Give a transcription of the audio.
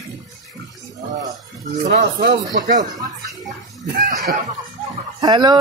Сразу, сразу пока. Hello.